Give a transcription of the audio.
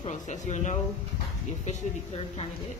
Process. You're now the officially declared candidate.